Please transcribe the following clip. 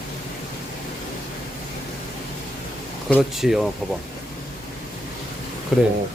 그렇지, 봐봐. 그래.